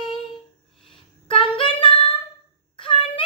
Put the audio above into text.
Kangana.